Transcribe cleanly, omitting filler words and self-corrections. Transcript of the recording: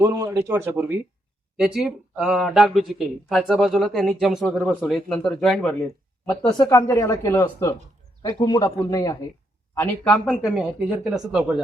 2-2.5 वर्षापूर्वी त्याची डागडुजी केली. खालच्या बाजूला त्यांनी जम्प्स वगैरे बसवले, नंतर जॉईंट भरले. मग तसं काम जर याला केलं असतं, काही खूप मोठा पूल नाही आहे आणि काम पण कमी आहे, ते जर केलं असतं लवकर.